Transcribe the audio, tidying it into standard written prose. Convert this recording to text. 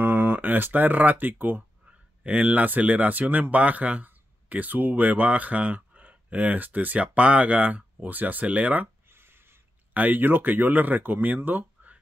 Está errático en la aceleración en baja, que sube, baja, se apaga o se acelera. Ahí yo lo que yo les recomiendo